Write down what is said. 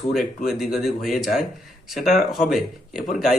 সুর একটু এদিক ওদিক হয়ে যায়, সেটা হবে। এরপর।